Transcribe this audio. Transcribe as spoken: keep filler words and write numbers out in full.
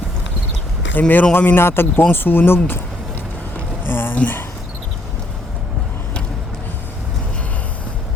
Ay meron kami natagpo ang sunog. Ayan.